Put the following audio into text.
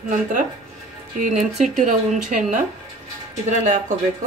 ನಂತರ ಈ ನೆನೆಸಿಟ್ಟಿರೋ ಹುಣಸೆಹಣ್ಣ ಇದರಲ್ಲಿ ಹಾಕ್ಕೋಬೇಕು.